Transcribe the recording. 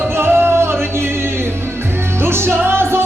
Соборні, душа.